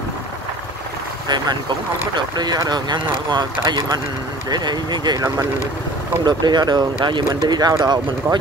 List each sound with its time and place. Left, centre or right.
2.1 s speech: right